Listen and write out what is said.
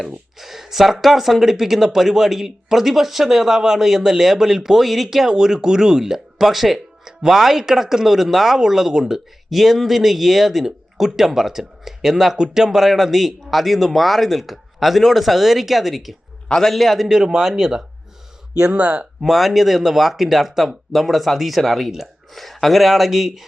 സർക്കാർ സംഘടിപ്പിക്കുന്ന പരിപാടിയിൽ പ്രതിപക്ഷ നേതാവാണ് എന്ന ലേബലിൽ പോയിരിക്കാൻ ഒരു കുരുവില്ല. പക്ഷേ വായി കിടക്കുന്ന ഒരു നാവുള്ളത് കൊണ്ട് എന്തിന് ഏതിനും കുറ്റം പറച്ചിൽ. എന്നാൽ കുറ്റം പറയണ നീ അതിൽ നിന്ന് മാറി നിൽക്ക്, അതിനോട് സഹകരിക്കാതിരിക്കും. അതല്ലേ അതിന്റെ ഒരു മാന്യത. എന്ന മാന്യത എന്ന വാക്കിന്റെ അർത്ഥം നമ്മുടെ സതീശൻ അറിയില്ല. അങ്ങനെയാണെങ്കിൽ.